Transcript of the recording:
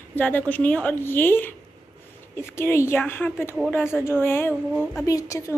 ज़्यादा कुछ नहीं है। और ये इसके जो यहाँ पे थोड़ा सा जो है वो अभी अच्छे से।